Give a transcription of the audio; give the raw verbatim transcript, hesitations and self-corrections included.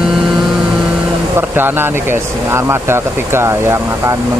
Perdana nih guys, armada ketiga yang akan.